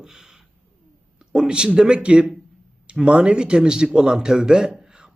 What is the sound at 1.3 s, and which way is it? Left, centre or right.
A man's voice, centre.